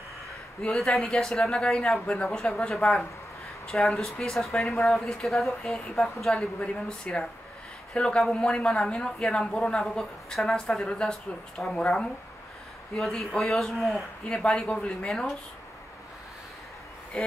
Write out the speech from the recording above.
Διότι τα ενοίκια στη Λάρνακα είναι από 500 ευρώ και πάνω. Και αν τους πεις, ας πούμε, μπορώ να το πεις πιο κάτω, υπάρχουν κι άλλοι που περιμένουν σειρά. Θέλω κάπου μόνιμα να μείνω για να μπορώ να δω ξανά σταθερότητα στο μωρά μου, διότι ο γιος μου είναι πάλι κοβλημένος.